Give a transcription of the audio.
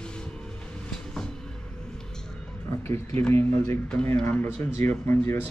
Okay, clipping angle चाहिँ एकदमै राम्रो छ, 0.06।